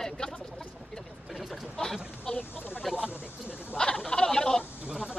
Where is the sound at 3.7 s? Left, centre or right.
Centre.